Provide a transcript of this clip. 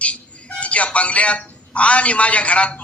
तिच्या बंगल्यात आणि माझ्या घरात.